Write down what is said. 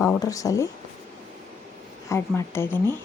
ಪೌಡರ್ಸಲ್ಲಿ add ಮಾಡ್ತಾಯಿದ್ದೀನಿ.